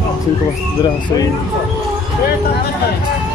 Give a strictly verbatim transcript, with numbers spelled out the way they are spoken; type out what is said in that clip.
Singko dira sa.